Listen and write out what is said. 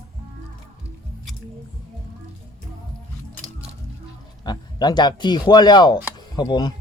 หลังจากที่คั่วแล้วครับผม